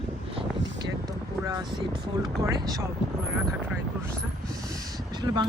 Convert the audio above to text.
এদিকে একদম পুরা সিট ফোল্ড করে সবগুলো রাখা ট্রাই করছে। আসলে।